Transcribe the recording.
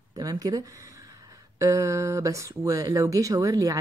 تمام كده. بس ولو جه شاور لي.